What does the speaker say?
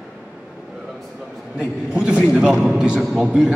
Nee, goede vrienden, welkom. Het is een Walburga.